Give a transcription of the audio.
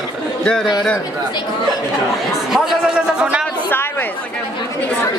Da, da, da. Oh, now it's sideways.